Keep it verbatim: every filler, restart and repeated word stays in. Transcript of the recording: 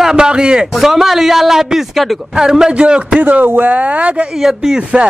Baaqiye. Soomaaliya Allah biis ka dhigo. Arma joogtidoo waaga iyo biisa.